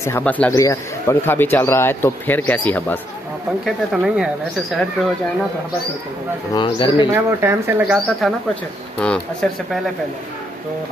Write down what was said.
हबस लग रही है, पंखा भी चल रहा है, तो फिर कैसी हबस? हाँ, पंखे पे तो नहीं है, वैसे साइड पे हो जाए ना तो हबस निकल जाएगी। हाँ, गर्मी। मैं वो टाइम से लगाता था ना कुछ, हाँ, असर से पहले पहले तो।